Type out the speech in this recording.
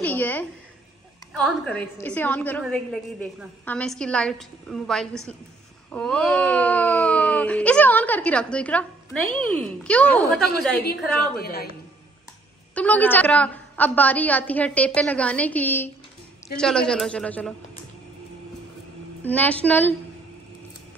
लिए ऑन करो इसे। इसे ऑन करो। मजे की लगी देखना। हाँ, मैं इसकी लाइट मोबाइल की, ओ इसे ऑन करके रख दो इकरा। नहीं। क्यों? खत्म हो जाएगी, खराब हो जाएगी। तुम लोगों की चक्रा। अब बारी आती है टेपे लगाने की। चलो चलो चलो चलो। नेशनल।